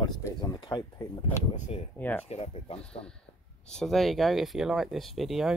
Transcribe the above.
Hardest bit is on the coat pit and the pedal, that's it. Yeah. Once you get that bit done, it's done. So there you go. If you like this video,